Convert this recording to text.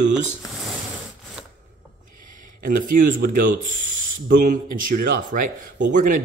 And the fuse would go boom and shoot it off, right? What we're gonna